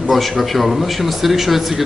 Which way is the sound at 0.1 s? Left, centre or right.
Centre.